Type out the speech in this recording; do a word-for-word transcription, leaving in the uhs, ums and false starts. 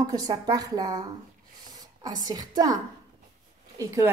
Que ça parle à, à certains et que